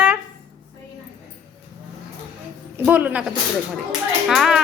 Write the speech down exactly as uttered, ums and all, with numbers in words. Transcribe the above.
बोलू नका दुसऱ्यामध्ये. हा.